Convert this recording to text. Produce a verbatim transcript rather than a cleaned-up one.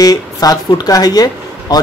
सात फुट का है ये। और।